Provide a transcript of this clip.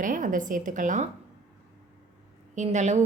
அதை சேர்த்துக்கலாம். இந்த அளவு.